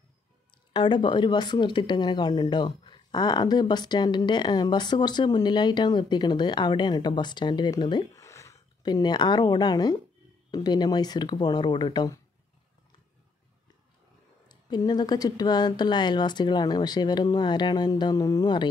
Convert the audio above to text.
അവിടെ ഒരു ബസ് നിർത്തിയിട്ട് അങ്ങനെ കാണുന്നുണ്ടോ? അത് ബസ് സ്റ്റാൻഡിന്റെ ബസ് കുറച്ച് മുന്നിലായിട്ടാണ് നിർത്തിക്കണത്. അവിടെയാണ് കേട്ടോ ബസ് സ്റ്റാൻഡ് വരുന്നത്. പിന്നെ ആ റോഡാണ് പിന്നെ മൈസൂർക്ക് പോണ റോഡ് കേട്ടോ. പിന്നെ ഇതൊക്കെ ചുറ്റുഭാഗത്തുള്ള അയൽവാസികളാണ്. പക്ഷേ ഇവരൊന്നും ആരാണോ എന്താണെന്നൊന്നും അറിയില്ല.